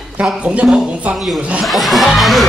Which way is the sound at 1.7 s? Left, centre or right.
Centre.